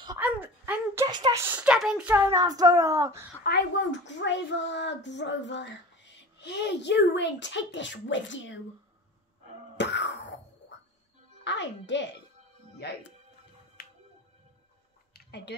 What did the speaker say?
I'm just a stepping stone after all. I won't gravel or grovel. Here you win. Take this with you. I am dead. Yay. I don't.